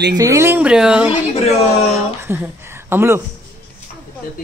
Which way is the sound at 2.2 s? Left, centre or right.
Centre.